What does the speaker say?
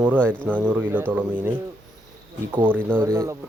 1400 കിലോത്തോളം മീൻ ഈ കോറിന്ന് അവർ.